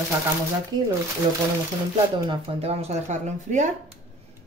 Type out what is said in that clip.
Lo sacamos de aquí, lo ponemos en un plato o en una fuente. Vamos a dejarlo enfriar.